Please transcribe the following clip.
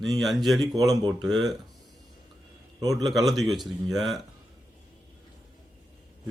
நீங்கள் 5 அடி கோலம் போட்டு ரோட்டில் கல்லை தூக்கி வச்சுருக்கீங்க. இது.